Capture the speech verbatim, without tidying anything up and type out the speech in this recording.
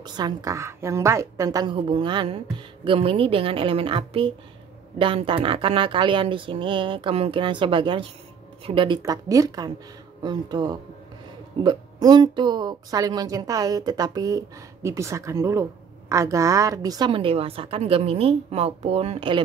Sangka yang baik tentang hubungan Gemini dengan elemen api dan tanah, karena kalian di sini kemungkinan sebagian sudah ditakdirkan untuk untuk saling mencintai, tetapi dipisahkan dulu agar bisa mendewasakan Gemini maupun elemen.